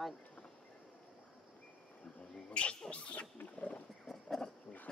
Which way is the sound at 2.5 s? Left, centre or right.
Left.